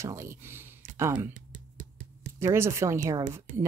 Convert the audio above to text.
There is a feeling here of